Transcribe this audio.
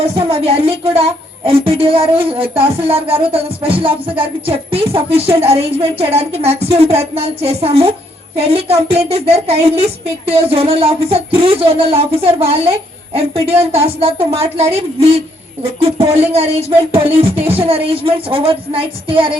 కోసం అవి అన్ని కూడా ఎంపీడీ గారు, తహసీల్దార్ గారు, తర్వాత స్పెషల్ ఆఫీసర్ గారికి చెప్పి సఫిషియెంట్ అరేంజ్మెంట్ చేయడానికి మాక్సిమం ప్రయత్నాలు చేశాము. Any complaint is there, kindly speak to your zonal officer. Through zonal officer వాళ్ళే ఎంపీడీఓ అండ్ తహసీల్దార్ తో మాట్లాడి మీ polling arrangement, polling station arrangements, overnight stay.